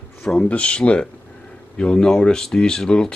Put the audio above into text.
From the slit, you'll notice these little